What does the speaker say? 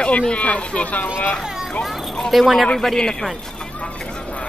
Omikashi. They want everybody in the front.